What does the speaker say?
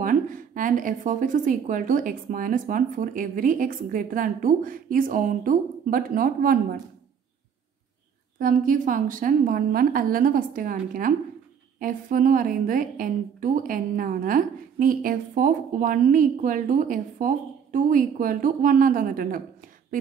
1 and f of x is equal to x minus 1 for every x greater than 2 is onto but not 1 1. നമുക്ക് ഈ function 1 1 അല്ലെന്ന് first കാണിക്കണം. F എന്ന് പറയുന്നത് N to N ആണ്. ഇനി f of 1 equal to f of 2 equal to 1 ആണ് തന്നിട്ടുണ്ട്. അപ്പോൾ